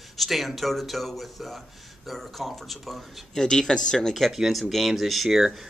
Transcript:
stand toe-to-toe with their conference opponents. You know, defense certainly kept you in some games this year.